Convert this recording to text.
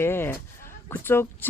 그쪽.